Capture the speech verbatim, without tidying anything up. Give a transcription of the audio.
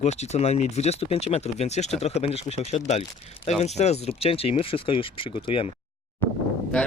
Co najmniej dwudziestu pięciu metrów, więc jeszcze trochę będziesz musiał się oddalić. Tak więc teraz zrób cięcie i my wszystko już przygotujemy.